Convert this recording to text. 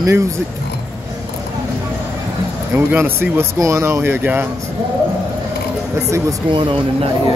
Music. And we're going to see what's going on here, guys. Let's see what's going on tonight here.